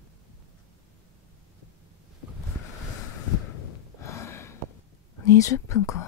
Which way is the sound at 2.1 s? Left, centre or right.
Left.